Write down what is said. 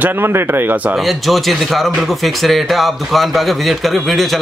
Genuine rate रहेगा सारा। भैया जो चीज दिखा रहा हूँ बिल्कुल फिक्स रेट है, आप दुकान पे आके विजिट करके वीडियो चला।